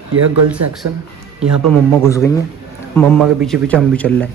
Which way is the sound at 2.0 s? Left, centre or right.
Centre.